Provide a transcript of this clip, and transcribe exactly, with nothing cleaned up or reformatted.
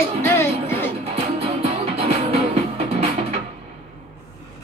Hey, hey.